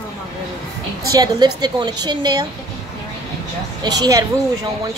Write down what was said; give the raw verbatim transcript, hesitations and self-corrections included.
She had the lipstick on the chin there, and she had rouge on one.